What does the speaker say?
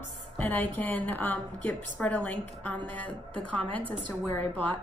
And I can spread a link on the comments as to where I bought.